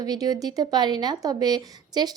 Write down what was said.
Video দিতে পারি না, তবে চেষ্টা।